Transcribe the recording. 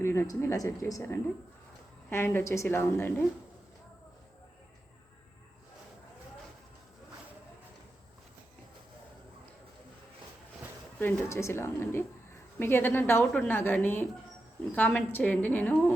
Green వచ్చింది. ఇలా set చేశానండి. హ్యాండ్ వచ్చేసి ఇలా ఉందండి. ఫ్రంట్ వచ్చేసి ఇలా ఉందండి. మీకు ఏదైనా డౌట్ ఉన్నా కానీ కామెంట్ చేయండి, నేను.